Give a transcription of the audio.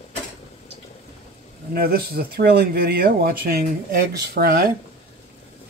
I know this is a thrilling video, watching eggs fry.